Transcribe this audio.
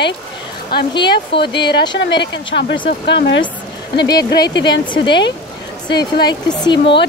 I'm here for the Russian American Chambers of Commerce. It's gonna be a great event today. So if you like to see more,